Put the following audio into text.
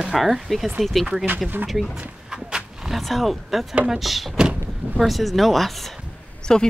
Car because they think we're going to give them treats. That's how much horses know us. Sophie.